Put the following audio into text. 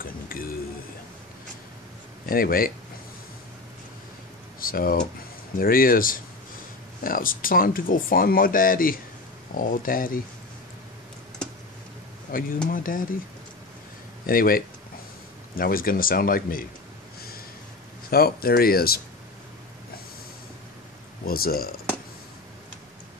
Looking good. Anyway, so there he is. Now it's time to go find my daddy. Oh, daddy. Are you my daddy? Anyway, now he's going to sound like me. So there he is. What's up?